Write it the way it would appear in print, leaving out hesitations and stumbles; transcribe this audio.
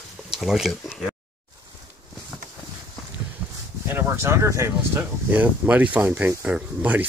I like it. Yep. And it works under tables too. Yeah, mighty fine paint, or mighty.